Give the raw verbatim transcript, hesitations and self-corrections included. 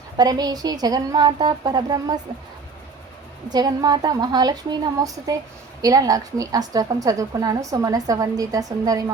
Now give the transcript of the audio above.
పరమేశి జగన్మాత పరబ్రహ్మ జగన్మాత మహాలక్ష్మి నమోస్తుతే. ఇలా లక్ష్మి అష్టకం చదువుకున్నాను. సుమనస వందిత సుందరి.